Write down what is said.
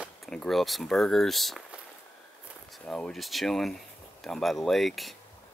Gonna grill up some burgers. So we're just chilling down by the lake.